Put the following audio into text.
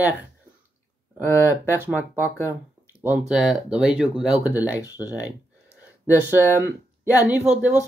Per smaak pakken. Want dan weet je ook welke de lekkerste zijn. Dus ja, in ieder geval, dit was.